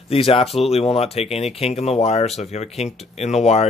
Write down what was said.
These absolutely will not take any kink in the wire, so if you have a kink in the wire,